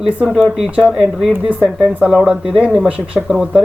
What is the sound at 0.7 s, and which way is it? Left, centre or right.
Speech, centre.